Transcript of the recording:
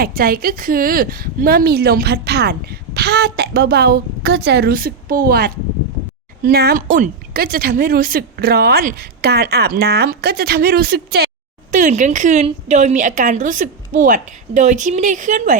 ลกใจก็คือ เมื่อมีลมพัดผ่าน ผ้าแตะเบาๆ ก็จะรู้สึกปวด น้ำอุ่นก็จะทำให้รู้สึกร้อน การอาบน้ำก็จะทำให้รู้สึกเจ็บ ตื่นกลางคืนโดยมีอาการรู้สึกปวด โดยที่ไม่ได้เคลื่อนไหว